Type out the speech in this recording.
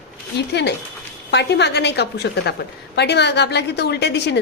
इथे नाही, पाठीमागं नाही कापू शकत आपण. पाठीमागं कापला की तो उलट्या दिशेने.